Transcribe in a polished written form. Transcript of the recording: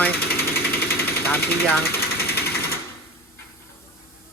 อย สามสี่อย่าง